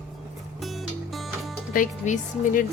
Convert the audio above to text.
आता एक 20 मिनिट.